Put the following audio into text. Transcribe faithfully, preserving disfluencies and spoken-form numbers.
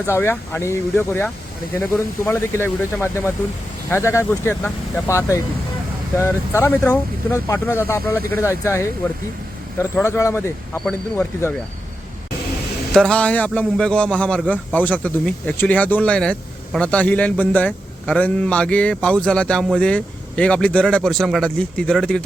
जाऊया आणि व्हिडिओ करूया आणि जेणेकरून तुम्हाला देखील या व्हिडिओच्या माध्यमातून ह्या ज्या काय गोष्टी आहेत ना त्या पाहता येतील. तर चला मित्र हो, इथूनच पाठूनच आता आपल्याला तिकडे जायचं आहे वरती. तर थोड्याच वेळामध्ये आपण इथून वरती जाऊया. तर हा आहे आपला मुंबई गोवा महामार्ग, पाहू शकता तुम्ही. ॲक्च्युली ह्या दोन लाईन आहेत, पण आता ही लाईन बंद आहे, कारण मागे पाऊस झाला, त्यामध्ये एक आपली दरड आहे परशुराम घाटातली, ती दरड तिकडे.